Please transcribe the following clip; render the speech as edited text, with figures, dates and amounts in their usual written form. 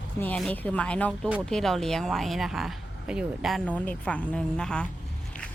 นี่อันนี้คือไม้นอกตู้ที่เราเลี้ยงไว้นะคะ ก็อยู่ด้านโน้นอีกฝั่งหนึ่งนะคะ